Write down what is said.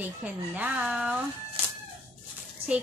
They can now take